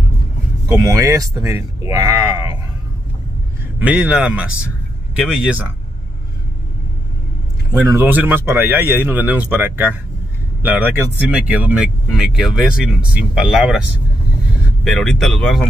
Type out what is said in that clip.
Como este, miren. ¡Wow! Miren nada más. ¡Qué belleza! Bueno, nos vamos a ir más para allá y ahí nos venimos para acá. La verdad que sí me quedé sin palabras. Pero ahorita los vamos a